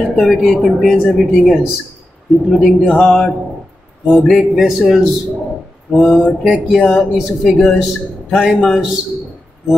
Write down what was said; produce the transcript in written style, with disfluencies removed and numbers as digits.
Cavity contains everything else, including the heart, great vessels, trachea, esophagus, thymus,